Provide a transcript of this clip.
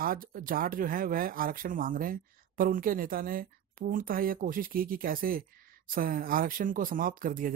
आज जाट जो है वह आरक्षण मांग रहे हैं, पर उनके नेता ने पूर्णतः यह कोशिश की कि कैसे आरक्षण को समाप्त कर दिया जाए।